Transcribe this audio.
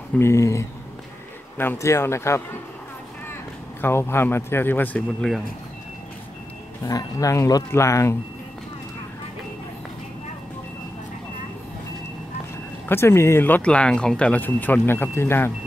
มี นำเที่ยวนะครับ เขาพามาเที่ยวที่วัดศรีบุญเรือง นะนั่งรถราง เขาจะมีรถรางของแต่ละชุมชนนะครับที่นั่น